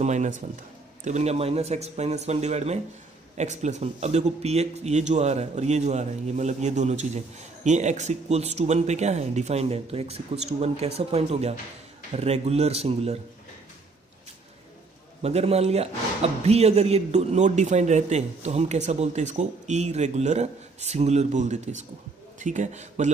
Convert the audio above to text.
-1 था, तो बन गया minus x minus 1 divide में x plus 1। अब देखो पी एक्स ये जो आ रहा है और ये जो आ रहा है, ये मतलब ये दोनों चीज़ें, ये x equals to 1 पे क्या है, डिफाइंड है, तो x equals to 1 कैसा पॉइंट हो गया, रेगुलर सिंगुलर। मगर मान लिया अब भी अगर ये not defined रहते हैं तो हम कैसा बोलते हैं इसको, इरेगुलर सिंगुलर बोल देते हैं इसको, ठीक है। मतलब।